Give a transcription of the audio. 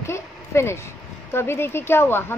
Okay, finish. तो अभी देखिए क्या हुआ, हम।